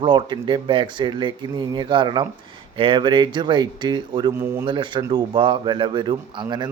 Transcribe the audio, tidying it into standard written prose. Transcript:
പ്ലോട്ടിന്റെ back സൈഡിലേക്ക് നീങ്ങിയ കാരണം ഏവറേജ് റേറ്റ് ഒരു 3 ലക്ഷം രൂപ വില വരും. അങ്ങനെ.